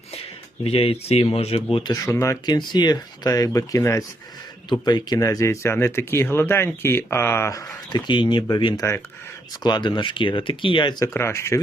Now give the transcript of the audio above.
В яйці може бути, що на кінці, та якби кінець, тупий кінець яйця не такий гладенький, а такий, ніби він так як складена шкіра. Такі яйця краще.